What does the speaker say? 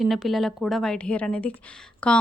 చిన్నపిల్లలకు కూడా white hair అనేది.